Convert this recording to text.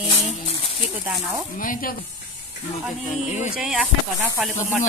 के को दाना हो। अनि यो चाहिँ आफ्नै घरमा फलेको मटर।